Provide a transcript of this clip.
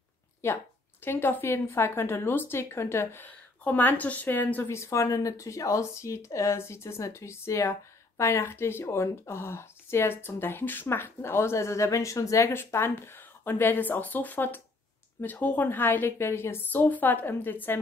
Ja, klingt auf jeden Fall, könnte lustig, könnte romantisch werden, so wie es vorne natürlich aussieht, sieht es natürlich sehr weihnachtlich und oh, sehr zum Dahinschmachten aus. Also da bin ich schon sehr gespannt und werde es auch sofort mit Hoch und Heilig, werde ich es sofort im Dezember.